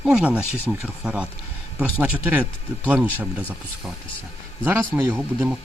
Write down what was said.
Можна на 6 мікрофарад. Просто на 4 плавніше буде запускатися. Зараз ми його будемо.